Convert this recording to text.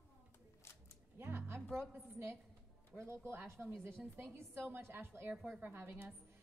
Yeah, I'm Brooke. This is Nick. We're local Asheville musicians. Thank you so much, Asheville Airport, for having us.